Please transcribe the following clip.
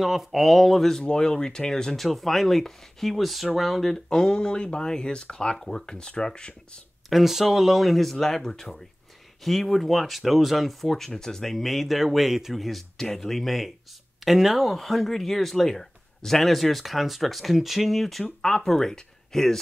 Off all of his loyal retainers until finally he was surrounded only by his clockwork constructions. And so alone in his laboratory, he would watch those unfortunates as they made their way through his deadly maze. And now 100 years later, Zanazir's constructs continue to operate his